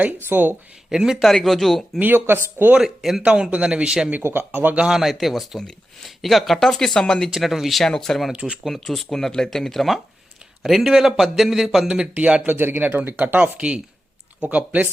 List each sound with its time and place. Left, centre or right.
0.3 s speech: right
0.9 s speech: centre
1.2 s speech: centre
2.0 s speech: right
2.8 s speech: centre
3.2 s speech: right
4.2 s speech: right
4.9 s speech: centre
7.3 s speech: centre
7.9 s speech: centre
8.3 s speech: centre
8.6 s speech: centre
12.1 s speech: right
12.5 s speech: right